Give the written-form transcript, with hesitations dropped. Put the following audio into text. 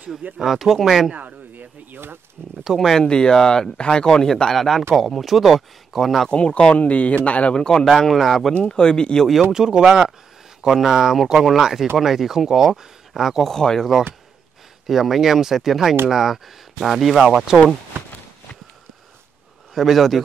Thuốc men. Thuốc men thì hai con thì hiện tại là đã ăn cỏ một chút rồi. Còn có một con thì hiện tại là vẫn còn đang là vẫn hơi bị yếu yếu một chút cô bác ạ. Còn một con còn lại thì con này thì không có qua khỏi được rồi. Thì mấy anh em sẽ tiến hành là đi vào và chôn. Thế bây giờ thì.